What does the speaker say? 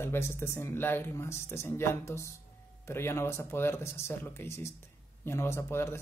Tal vez estés en lágrimas, estés en llantos, pero ya no vas a poder deshacer lo que hiciste. Ya no vas a poder.